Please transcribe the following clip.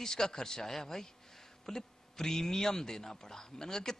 चीज का खर्चा आया भाई? बोले प्रीमियम देना पड़ा। मैंने कहा।